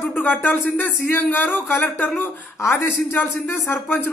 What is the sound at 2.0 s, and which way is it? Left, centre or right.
Speech, left.